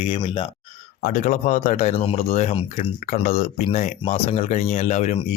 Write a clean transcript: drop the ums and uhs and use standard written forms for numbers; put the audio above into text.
അടുക്കള ഭാഗത്തായിട്ടായിരുന്നു മൃതദേഹം കണ്ടത്. പിന്നെ മാസങ്ങൾ കഴിഞ്ഞ് എല്ലാവരും ഈ